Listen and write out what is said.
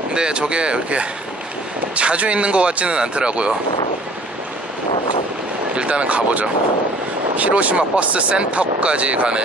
근데 저게 이렇게 자주 있는 것 같지는 않더라고요. 일단은 가보죠. 히로시마 버스 센터까지 가는.